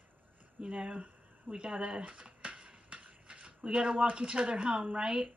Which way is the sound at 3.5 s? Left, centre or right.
Right.